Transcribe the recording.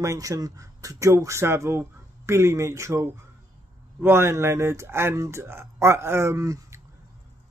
Mention to Joel Saville, Billy Mitchell, Ryan Leonard, and